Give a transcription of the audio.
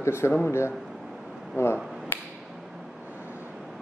Terceira mulher. Olha lá.